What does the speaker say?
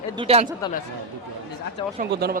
এই দুইটা আনসার তাহলে আছে। আচ্ছা, অসংখ্য ধন্যবাদ।